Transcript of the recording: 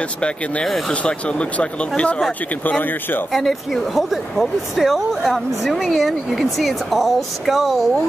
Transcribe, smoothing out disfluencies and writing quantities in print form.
Fits back in there. It just looks like a little piece of art you can put on your shelf. And if you hold it still, zooming in, you can see it's all skulls.